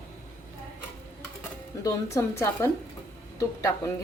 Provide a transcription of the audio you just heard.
2 चमचा आपण तूप टाकून.